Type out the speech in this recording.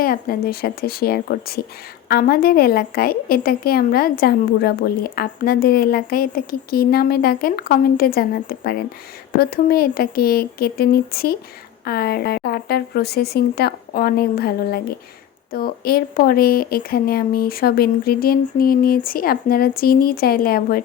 আপনাদের সাথে শেয়ার করছি। আমাদের এলাকায় এটাকে আমরা জাম্বুরা বলি, আপনাদের এলাকায় এটাকে কী নামে ডাকেন কমেন্টে জানাতে পারেন। প্রথমে এটাকে কেটে নিচ্ছি, আর কাটার প্রসেসিংটা অনেক ভালো লাগে। তো এরপরে এখানে আমি সব ইনগ্রিডিয়েন্ট নিয়ে নিয়েছি। আপনারা চিনি চাইলে অ্যাভয়েড।